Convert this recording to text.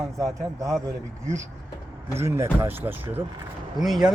Zaten daha böyle bir gür ürünle karşılaşıyorum. Bunun yanı